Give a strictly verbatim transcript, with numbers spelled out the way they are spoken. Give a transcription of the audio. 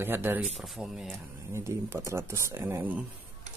Lihat dari performnya ya. Ini di empat ratus nanometer.